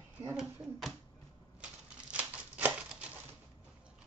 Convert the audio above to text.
Hanifin.